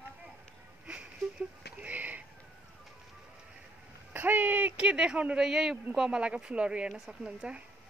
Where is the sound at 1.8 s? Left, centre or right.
Right.